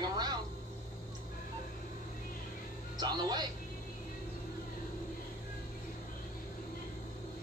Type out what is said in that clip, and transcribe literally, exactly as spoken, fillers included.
'Em round. It's on the way.